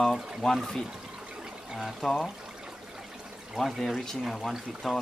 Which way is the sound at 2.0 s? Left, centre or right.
Centre.